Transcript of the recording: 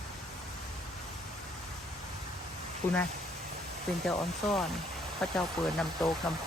พู้นนะ เป็นตาออนซอน เขาเจ้าเปิดน้ำตกน้ำ